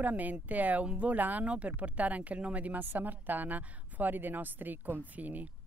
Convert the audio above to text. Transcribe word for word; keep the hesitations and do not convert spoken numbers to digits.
Sicuramente è un volano per portare anche il nome di Massa Martana fuori dai nostri confini.